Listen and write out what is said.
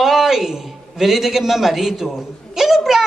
Poi, viditi chi me maritu è nu bravu